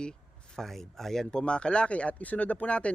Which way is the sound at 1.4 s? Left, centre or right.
Left.